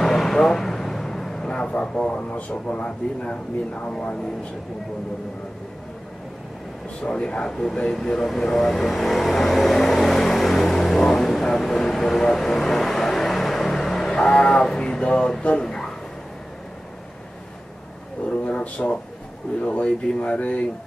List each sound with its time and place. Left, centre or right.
0.0 s speech: centre; by 4.2 s left
7.0 s speech: left
14.1 s speech: left
15.6 s a sound: centre
18.5 s speech: left